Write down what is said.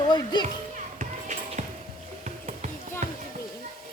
Oy dik. Gideceğim gibiyim.